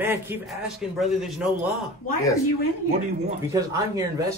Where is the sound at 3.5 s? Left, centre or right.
Centre.